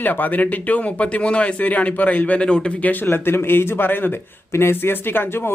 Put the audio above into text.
18 to 33 വയസ്സ് വരെയാണ് ഇപ്പോൾ റെയിൽവേന്റെ നോട്ടിഫിക്കേഷനിലെത്തിലും ഏജ് പറയുന്നത്. പിന്നെ SC STക്ക് 5ഉം.